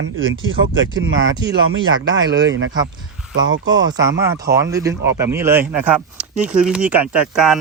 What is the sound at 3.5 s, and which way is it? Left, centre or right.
Speech, right.